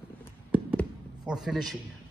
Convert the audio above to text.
For finishing.